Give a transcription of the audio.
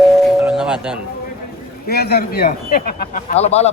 હાલો, નવા તલ. 2000 રૂપિયા. હાલો બાલા.